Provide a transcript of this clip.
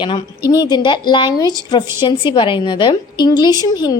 ഇനി ഇതിന്റെ language proficiency പറയുന്നത് ഇംഗ്ലീഷും ഹിന്ദിയും.